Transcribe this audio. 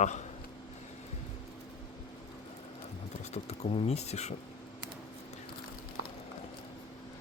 Вона просто в такому місці, що.